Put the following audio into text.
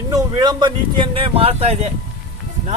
ಇನ್ನೂ ವಿಳಂಬ ನೀತಿಯನ್ನೇ ಮಾಡ್ತಾ ಇದೆ.